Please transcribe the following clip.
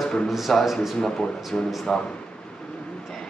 pero no se sabe si es una población estable. Ok.